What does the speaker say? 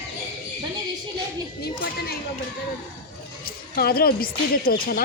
ಬನ್ನಿ ರಿಷಿ, ಇಲ್ಲೇ ಇರ್ಲಿ. ನಿಮ್ಮ ಫೋಟೋನ ಇವಾಗ ಬರ್ತಾ ಇರೋದು. ಆದರೂ ಅದು ಬಿಸಿಲಿದೆ, ಚೆನ್ನಾಗಿ.